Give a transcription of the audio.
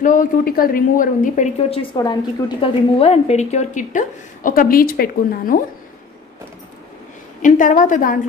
Cuticle remover ఉంది, pedicure చేసుకోవడానికి cuticle remover and pedicure kit, ఒక బ్లీచ్ పెట్టుకున్నాను. అండ్ తర్వాత దాంట్లో